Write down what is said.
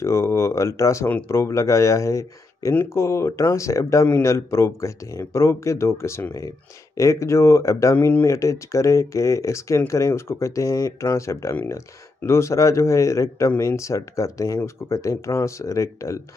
जो ultrasound probe लगाया है, इनको trans abdominal probe कहते हैं। प्रोब के दो किस्म है, एक जो एब्डामिन में अटैच करें के स्कैन करें उसको कहते हैं ट्रांस एब्डामिनल, दूसरा जो है रेक्टम में इंसर्ट करते हैं उसको कहते हैं ट्रांस रेक्टल।